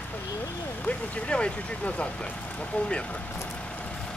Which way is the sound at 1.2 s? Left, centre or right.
Left.